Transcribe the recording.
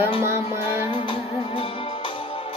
Mamă.